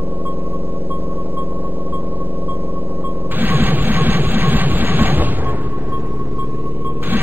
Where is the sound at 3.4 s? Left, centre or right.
Right.